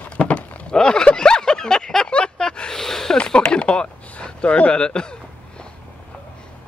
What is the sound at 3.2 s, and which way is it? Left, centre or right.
Speech, left.